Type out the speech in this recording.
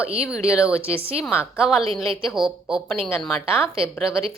ఈ వీడియోలో వచ్చేసి మా అక్క వాళ్ళ ఇంట్లో అయితే ఓపెనింగ్ అనమాట. ఫిబ్రవరి.